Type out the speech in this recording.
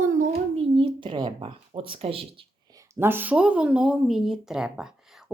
Воно мені треба? От скажіть, на що воно мені треба?